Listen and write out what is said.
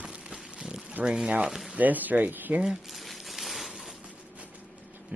Bring out this right here.